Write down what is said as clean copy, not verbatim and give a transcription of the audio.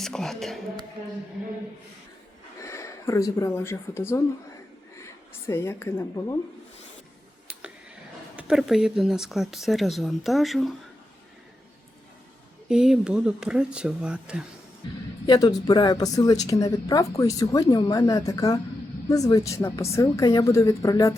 Склад. Розібрала вже фотозону. Все як і не було. Тепер поїду на склад, все розвантажу і буду працювати. Я тут збираю посилочки на відправку, і сьогодні у мене така незвична посилка. Я буду відправляти.